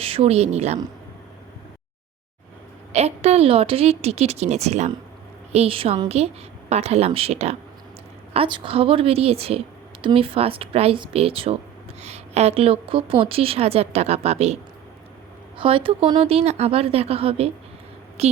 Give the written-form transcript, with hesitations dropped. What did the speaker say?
সরিয়ে নিলাম। একটা লটারির টিকিট কিনেছিলাম, এই সঙ্গে পাঠালাম সেটা। আজ খবর বেরিয়েছে তুমি ফার্স্ট প্রাইজ পেয়েছো, 1,25,000 টাকা পাবে। হয়তো কোনো দিন আবার দেখা হবে।